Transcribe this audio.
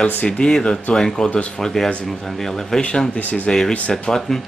LCD, the two encoders for the azimuth and the elevation. This is a reset button.